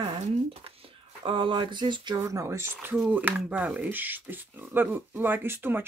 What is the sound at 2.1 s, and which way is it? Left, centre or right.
Speech, right.